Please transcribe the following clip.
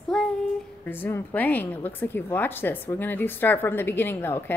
Play. Resume playing. It looks like you've watched this. We're going to do start from the beginning though, okay?